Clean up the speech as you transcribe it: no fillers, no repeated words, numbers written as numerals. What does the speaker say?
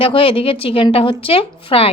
দেখো এদিকে চিকেনটা হচ্ছে ফ্রাই।